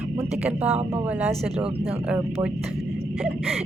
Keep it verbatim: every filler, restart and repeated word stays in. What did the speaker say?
Muntikan pa ako mawala sa loob ng airport.